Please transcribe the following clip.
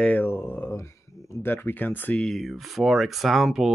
That we can see. For example,